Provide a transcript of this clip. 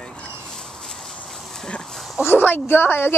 Oh my god, okay.